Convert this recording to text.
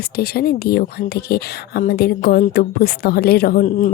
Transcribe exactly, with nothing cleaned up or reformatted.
স্টেশনে, দিয়ে ওখান থেকে আমাদের গন্তব্যস্থলে রওনা।